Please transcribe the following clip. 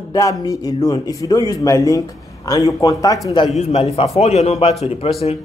Under me alone. If you don't use my link and you contact me that you use my link, if I forward your number to the person,